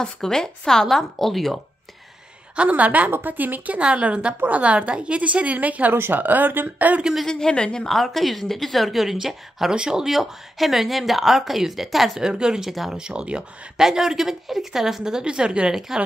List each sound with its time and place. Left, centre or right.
0.0 s speech: centre
2.5 s a woman's voice: right
7.0 s speech: centre
7.2 s a woman's voice: centre
12.3 s speech: centre
12.9 s speech: centre